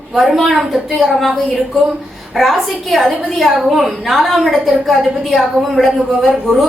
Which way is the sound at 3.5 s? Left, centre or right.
Centre.